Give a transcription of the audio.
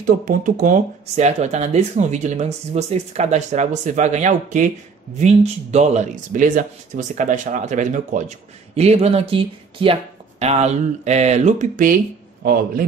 Crypto.com, certo? Vai estar na descrição do vídeo. Lembrando que se você se cadastrar, você vai ganhar o quê? 20 dólares, beleza? Se você cadastrar através do meu código. E lembrando aqui que a LoopPay, ó,